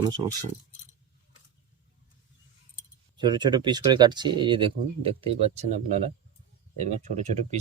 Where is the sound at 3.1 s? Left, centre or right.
Centre.